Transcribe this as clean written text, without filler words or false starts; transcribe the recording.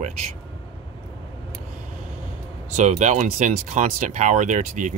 So that one sends constant power there to the